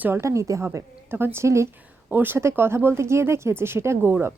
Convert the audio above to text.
জলটা নিতে হবে। তখন ঝিলিক ওর সাথে কথা বলতে গিয়ে দেখে যে সেটা গৌরব।